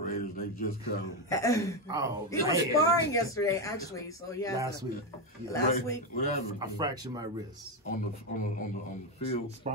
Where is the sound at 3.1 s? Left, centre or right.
Centre.